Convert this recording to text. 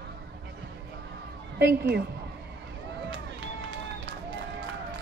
Thank you.